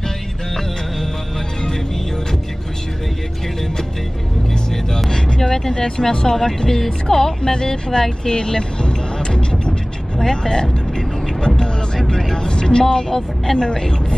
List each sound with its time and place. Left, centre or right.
5.1 s vehicle: centre
6.3 s speech: centre